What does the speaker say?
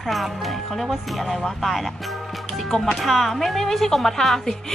ครามหน่อยเขาเรียกว่าสีอะไรวะตายละ สีกรมท่าไม่ใช่กรมท่าสิ